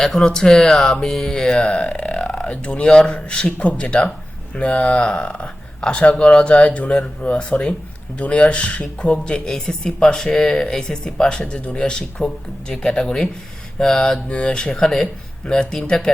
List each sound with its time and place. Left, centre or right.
0.0 s speech: centre
14.8 s speech: centre